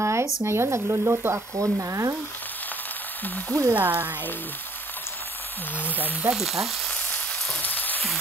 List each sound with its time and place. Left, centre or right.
0.0 s a sound: right
0.5 s speech: right
1.3 s speech: right
3.4 s speech: right
3.7 s speech: right
5.8 s speech: right
6.3 s frying: centre
6.9 s frying: left
7.6 s frying: left